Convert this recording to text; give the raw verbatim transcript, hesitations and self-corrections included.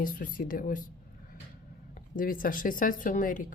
Сусіди. Ось. Дивіться, шістдесят сьомий рік.